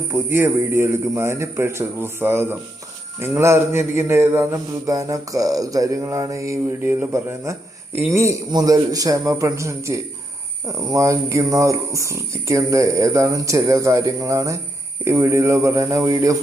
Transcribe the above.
പുതിയ വീഡിയോയിലേക്ക് മാന്യപ്രേക്ഷകർക്ക് സ്വാഗതം. നിങ്ങൾ അറിഞ്ഞിരിക്കേണ്ട ഏതാനും പ്രധാന കാര്യങ്ങളാണ് ഈ വീഡിയോയിൽ പറയുന്നത്. ഇനി മുതൽ ക്ഷേമ പെൻഷൻ വാങ്ങിക്കുന്നവർ ശ്രദ്ധിക്കേണ്ട ഏതാനും ചില കാര്യങ്ങളാണ് ഈ വീഡിയോയിൽ പറയുന്നത്. വീഡിയോ.